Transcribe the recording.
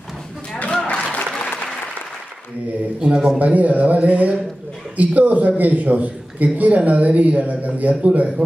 Una compañera la va a leer y todos aquellos que quieran adherir a la candidatura de Jorge.